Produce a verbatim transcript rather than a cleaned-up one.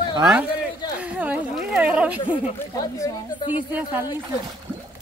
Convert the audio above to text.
¿Ah? Sí, sí, está listo.